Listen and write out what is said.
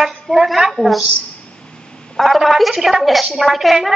Ke kampus. Otomatis kita punya sistematika yang mana?